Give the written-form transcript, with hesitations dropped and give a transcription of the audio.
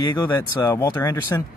Diego, that's Walter Anderson.